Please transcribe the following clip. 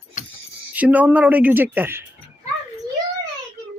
Şimdi onlar oraya girecekler. Niye oraya?